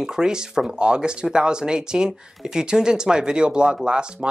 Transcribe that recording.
Increase from August 2018. If you tuned into my video blog last month,